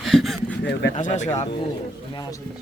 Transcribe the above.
আসো আসো আব্বু, তুমি আমার সাথে।